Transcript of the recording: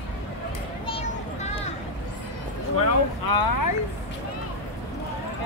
12 eyes?